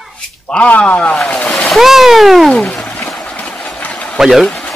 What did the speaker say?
Bye. Quá dữ.